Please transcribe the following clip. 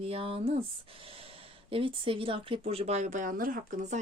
Rüyanız. Evet sevgili Akrep Burcu bay ve bayanları, hakkınızda.